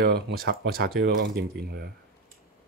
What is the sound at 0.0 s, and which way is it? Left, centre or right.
Speech, right.